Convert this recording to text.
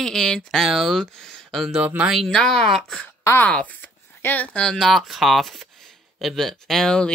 It fell of my knock off. Yeah, a knock off. If it fell.